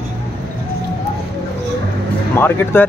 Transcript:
Market तो यार।